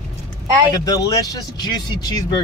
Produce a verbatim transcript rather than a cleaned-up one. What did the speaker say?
I, Like a delicious, juicy cheeseburger.